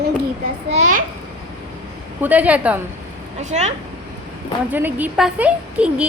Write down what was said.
Gift আছে। কোথায় যাইতাম? আসো। আমার জন্য গিফট আছে? কি?